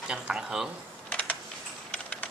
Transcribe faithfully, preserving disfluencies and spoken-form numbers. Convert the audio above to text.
Cho nó tận hưởng.